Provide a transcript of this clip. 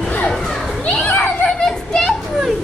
Nee, dat is.